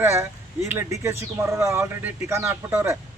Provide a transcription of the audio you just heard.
ಈಗಲೇ DK Shivakumar ಅವರು already ಟಿಕಾನ ಹಾಕ್ಬಿಟ್ಟವ್ರೆ.